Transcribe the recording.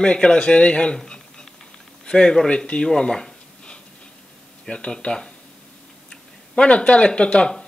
Meikäläisen ihan favoriittijuoma. Ja mä annan tälle.